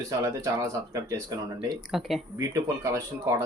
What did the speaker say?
అయితే channel subscribe చేసుకుని ఉండండి. Beautiful collection, cotton.